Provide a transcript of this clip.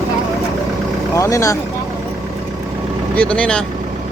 อ๋อ นี่นะ ยืดตัวนี้นะ